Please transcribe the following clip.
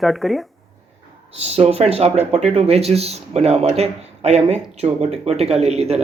Start કરીએ. So friends, આપણે potato veggies બનાવવા માટે અહીંયા મેં જો બટેકા લઈ લીધેલા.